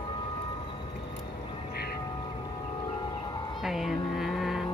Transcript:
Ayan na.